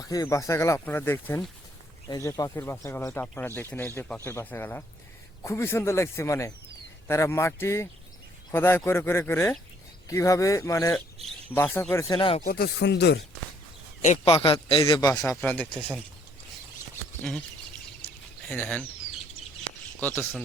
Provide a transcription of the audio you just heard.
পাখি বাসাগুলো আপনারা দেখছেন, এই যে পাখির বাসাগুলো হয়তো আপনারা দেখছেন, এই যে পাখির বাসাগুলা খুবই সুন্দর লাগছে। মানে তারা মাটি খোদাই করে করে করে কিভাবে মানে বাসা করেছে না, কত সুন্দর এই পাখা, এই যে বাসা আপনারা দেখতেছেন। এই দেখেন কত সুন্দর।